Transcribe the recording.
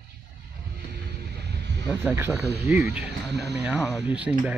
That thing sucker's huge. I mean, I don't know if you've seen